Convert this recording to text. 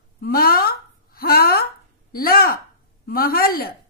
म ह ल, महल।